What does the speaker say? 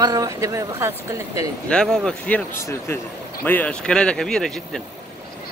مرة واحدة بخلص كل الثلج. لا بابا، كثير مي كندا كبيرة جدا.